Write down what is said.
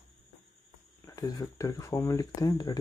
That is vector के form में लिखते हैं, दैट.